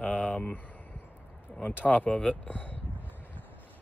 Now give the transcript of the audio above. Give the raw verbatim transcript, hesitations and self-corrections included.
um, on top of it.